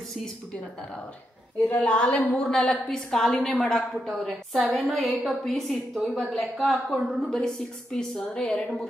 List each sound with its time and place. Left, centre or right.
1.8 s a woman's voice: centre
2.5 s a woman's voice: centre